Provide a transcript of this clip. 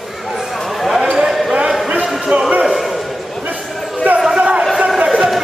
Drag it, drag, wrist control, wrist. Wrist, step, step, step, step, step.